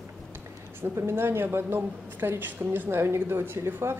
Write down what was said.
С напоминания об одном историческом, не знаю, анекдоте или факте.